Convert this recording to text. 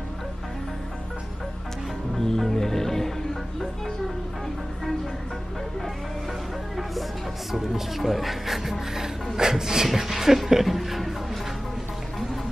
いいね。それに引き換え。